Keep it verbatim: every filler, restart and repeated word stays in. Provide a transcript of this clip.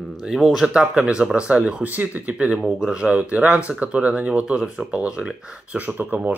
Его уже тапками забросали хуситы, теперь ему угрожают иранцы, которые на него тоже все положили, все, что только можно.